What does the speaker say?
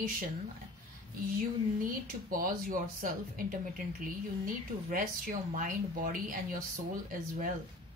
You need to pause yourself intermittently. You need to rest your mind, body, and your soul as well.